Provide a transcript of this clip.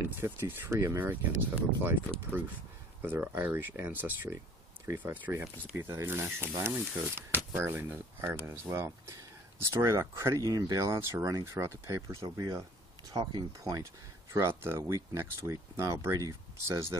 53 Americans have applied for proof of their Irish ancestry. 353 happens to be the international diamond code for Ireland as well. The story about credit union bailouts are running throughout the papers. There'll be a talking point throughout the week next week. Niall Brady says that.